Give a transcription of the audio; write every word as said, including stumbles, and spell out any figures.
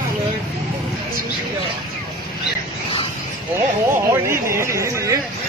โอ้โหโอ้โหหนีหนีหนีหนี